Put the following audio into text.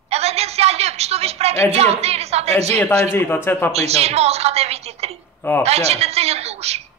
Edhe nëse ja lyp, kështu vish prek e djathtë deri sa të E gjeta, e gjeta, që ta I qenë moskat e vitit të ri. Ta i Ah, pse? gjetë cilën dush.